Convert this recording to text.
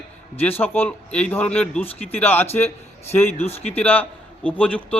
যে সকল এই ধরনের দুষ্কৃতীরা আছে, সেই দুষ্কৃতীরা উপযুক্ত।